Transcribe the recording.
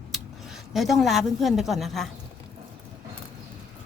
เดี๋ยวต้องลาเพื่อนๆไปก่อนนะคะ